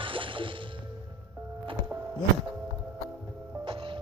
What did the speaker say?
Yeah.